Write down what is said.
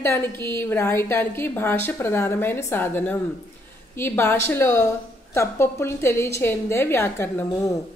వ్రాయటానికి భాష ప్రధానమైన సాధనం. ఈ భాషలో తప్పొప్పులను తెలియచేయందే వ్యాకరణము.